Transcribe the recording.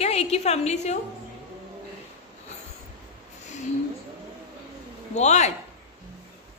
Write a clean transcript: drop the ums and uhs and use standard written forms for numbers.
क्या एक ही फैमिली से हो? What?